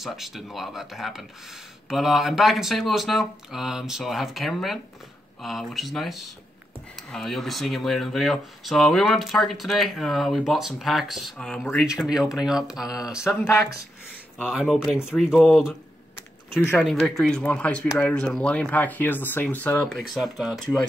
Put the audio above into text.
Such didn't allow that to happen. But I'm back in St. Louis now, so I have a cameraman, which is nice. You'll be seeing him later in the video. So we went to Target today. We bought some packs. We're each going to be opening up 7 packs. I'm opening 3 gold, 2 Shining Victories, 1 High Speed Riders, and a Millennium Pack. He has the same setup except 2 High